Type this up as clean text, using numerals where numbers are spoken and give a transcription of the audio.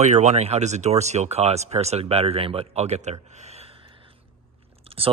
You're wondering, how does a door seal cause parasitic battery drain, but I'll get there. So